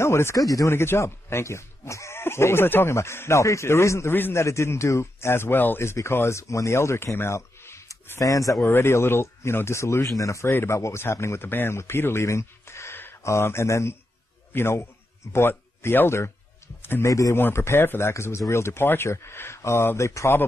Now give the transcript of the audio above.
No, but it's good. You're doing a good job. Thank you. What was I talking about? No, the reason that it didn't do as well is because when The Elder came out, fans that were already a little, you know, disillusioned and afraid about what was happening with the band, with Peter leaving, and then, you know, bought The Elder, and maybe they weren't prepared for that because it was a real departure. They probably